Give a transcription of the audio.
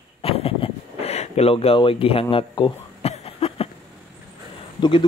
Galawgaway gihangak ko. Dugay.